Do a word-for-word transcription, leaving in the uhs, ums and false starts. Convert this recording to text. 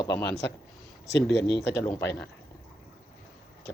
ประมาณสักสิ้นเดือนนี้ก็จะลงไปนะ จะ